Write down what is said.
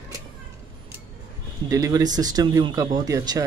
Delivery system भी उनका बहुत ही अच्छा है।